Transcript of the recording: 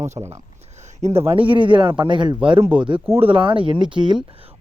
சொல்லலாம். இந்த வணிக ரீதியிலான பண்ணைகள் வரும்போது கூடுதலான எண்ணிக்கையில்